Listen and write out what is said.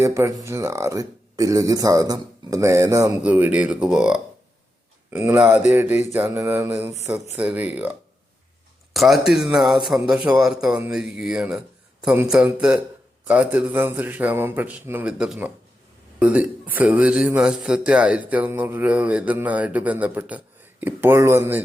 Pension അറിയിപ്പിലേക്ക് സ്വാഗതം. നേരെ നമുക്ക് വീഡിയോയിലേക്ക് പോകാം. നിങ്ങൾ ആദ്യമായിട്ട് ഈ ചാനലാണ് സബ്സ്ക്രൈബ് ചെയ്യുക. കാത്തിരുന്ന ആ സന്തോഷ വാർത്ത വന്നിരിക്കുകയാണ്. സംസ്ഥാനത്ത് കാത്തിരുന്ന ക്ഷേമ പെൻഷൻ വിതരണം ഫെബ്രുവരി മാസത്തെ 1600 രൂപ വിതരണമായിട്ട് ബന്ധപ്പെട്ട് ഇപ്പോൾ വന്നിരിക്കും.